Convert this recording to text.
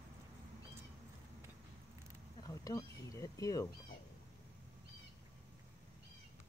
Oh, don't eat it. Ew.